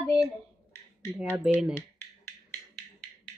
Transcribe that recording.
Bene. Andrea bene.